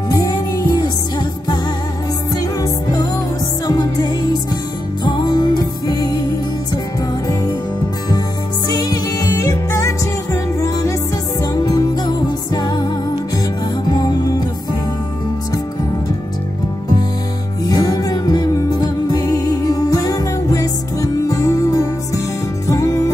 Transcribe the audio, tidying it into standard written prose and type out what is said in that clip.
Many years have passed since those summer days upon the fields of barley. See the children run as the sun goes down among the fields of gold. You'll remember me when the west wind moves upon.